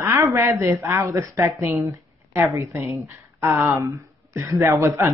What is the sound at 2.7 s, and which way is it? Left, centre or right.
Speech, right.